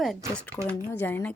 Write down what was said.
Adjust করে নিও, জানি না।